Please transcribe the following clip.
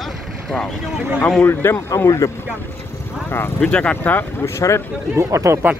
Waaw, amul dem amul dëpp. Waaw, du Jakarta, du charrette, du oto.